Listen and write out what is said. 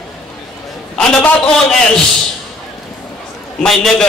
And above all else, my never